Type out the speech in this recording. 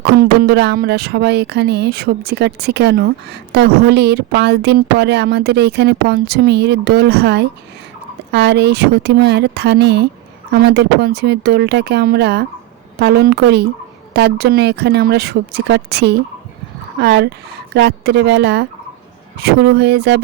এখন বন্ধুরা আমরা সবাই এখানে সবজি কাটছি কেন? তা হোলির 5 দিন পরে আমাদের এইখানে পঞ্চমীর দোল হয়, আর এই সতীমায়ের থানে আমাদের পঞ্চমীর দোলটাকে আমরা পালন করি। তার জন্য এখানে আমরা সবজি কাটছি। আর রাত্রেবেলা শুরু হয়ে যাবে।